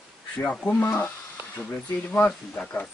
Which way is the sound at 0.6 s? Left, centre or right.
Left.